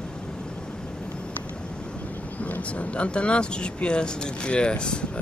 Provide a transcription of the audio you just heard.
Antena czy GPS? GPS.